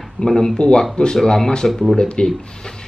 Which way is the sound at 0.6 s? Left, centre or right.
Left.